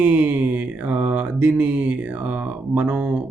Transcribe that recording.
దీన్ని మనం.